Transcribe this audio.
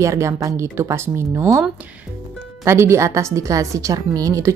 Biar gampang gitu pas minum. Tadi di atas dikasih cermin, itu.